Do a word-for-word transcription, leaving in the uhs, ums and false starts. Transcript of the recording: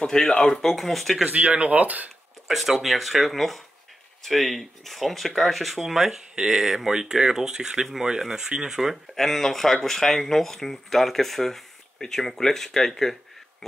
Wat hele oude Pokémon stickers die jij nog had. Hij stelt niet echt scherp nog. Twee Franse kaartjes volgens mij. Yeah, mooie Gyarados, die glimt mooi en een Venusaur. En dan ga ik waarschijnlijk nog, dan moet ik dadelijk even een beetje in mijn collectie kijken.